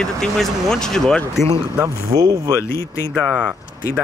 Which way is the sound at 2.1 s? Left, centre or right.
Right.